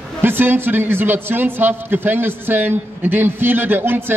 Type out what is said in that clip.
Bis hin zu den Isolationshaft-Gefängniszellen, in denen viele der unzähligen